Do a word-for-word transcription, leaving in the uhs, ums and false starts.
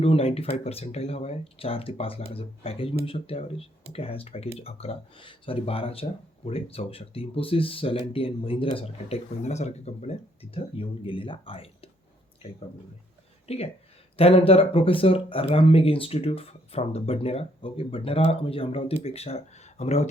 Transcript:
To ninety five percentile हवा आहे. चार ते पाच लाखाचं पॅकेज मिळू शकते average. Okay, highest package अकरा, सॉरी, बाराच्या पुढे जाऊ शकते. Infosys, L N T and महिंद्रासारख्या, take महिंद्रासारख्या कंपन्या तिथं येऊन गेलेल्या आहेत. काही प्रॉब्लेम नाही. ठीक आहे. त्यानंतर professor Ram Meghe institute from the Badnera. Okay, Badnera म्हणजे अमरावतीपेक्षा अमरावती.